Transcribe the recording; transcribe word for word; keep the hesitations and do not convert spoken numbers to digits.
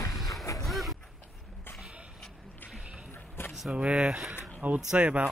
So we're, I would say, about